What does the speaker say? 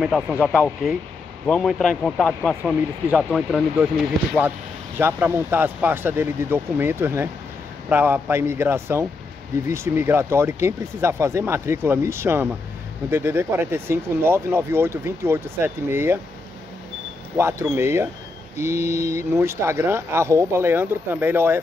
Documentação já está ok. Vamos entrar em contato com as famílias que já estão entrando em 2024, já para montar as pastas dele de documentos, né? Para imigração, de visto imigratório. Quem precisar fazer matrícula, me chama no DDD 45 998 28 76 46 e no Instagram, @LeandroTambelliOF.